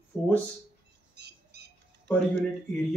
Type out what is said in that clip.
Force per unit area.